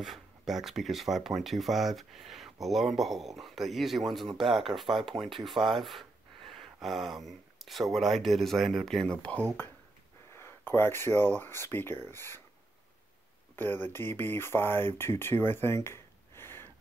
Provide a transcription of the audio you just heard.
Back speakers 5.25. Well, lo and behold, the easy ones in the back are 5.25. So what I did is I ended up getting the Polk coaxial speakers. They're the DB522, I think.